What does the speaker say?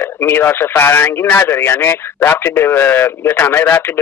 میراث فرهنگی نداره، یعنی ربطی به تنهایی ربطی.